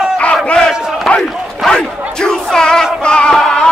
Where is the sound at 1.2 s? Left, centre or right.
Centre.